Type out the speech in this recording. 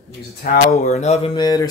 Use a towel or an oven mitt or